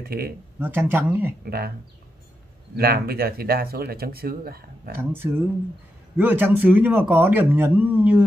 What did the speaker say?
Thế. Nó trắng trắng nhỉ. Và làm bây giờ thì đa số là trắng sứ cả. Và trắng sứ. Ví dụ trắng sứ nhưng mà có điểm nhấn như.